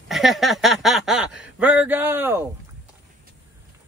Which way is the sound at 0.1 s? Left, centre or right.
Centre.